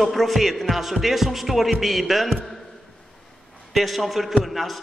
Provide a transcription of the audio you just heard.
Och profeterna, alltså det som står i Bibeln, det som förkunnas.